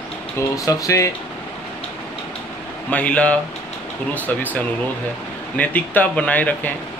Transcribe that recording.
तो सबसे महिला पुरुष सभी से अनुरोध है, नैतिकता बनाए रखें।